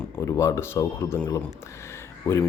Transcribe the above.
ഒരുപാട് സൗഹൃദങ്ങളും ഒരുമിച്ച്.